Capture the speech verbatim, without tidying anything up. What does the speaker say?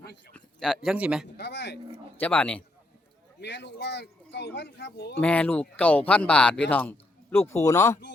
อ่ะยังสิไหม ครับไอ้ เจ้าบาทนี่ แม่ลูกว่าเก้าพันครับผม แม่ลูกเก้าพันบาทพี่น้อง ลูกผูเนาะ